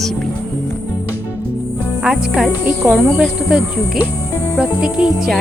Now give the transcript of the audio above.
Recipe. আজকাল এই কর্মব্যস্ততার যুগে প্রত্যেকেই চায়।